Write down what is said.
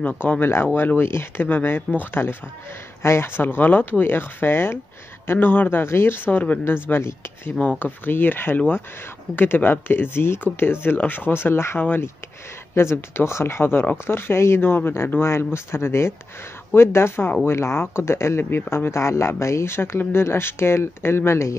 المقام الأول واهتمامات مختلفة. هيحصل غلط وإغفال النهاردة غير صار بالنسبة ليك، في مواقف غير حلوة ممكن تبقى بتأذيك وبتأذي الأشخاص اللي حواليك. لازم تتوخى الحذر أكتر في أي نوع من أنواع المستندات والدفع والعقد اللي بيبقى متعلق بأي شكل من الأشكال المالية.